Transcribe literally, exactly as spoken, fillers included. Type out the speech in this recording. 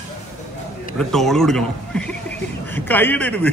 ഇവിടെ ടോള് കൊടുക്കണം, കൈയിടരുത്.